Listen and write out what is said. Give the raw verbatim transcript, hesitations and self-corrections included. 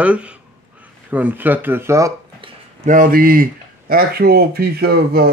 Let's go ahead and set this up. Now the actual piece of uh,